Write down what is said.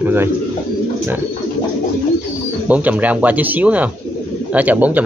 Mọi người. Đó. 400 gram qua chút xíu thấy không? Đó, cho 400.